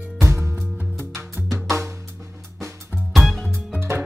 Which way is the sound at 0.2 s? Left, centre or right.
Right.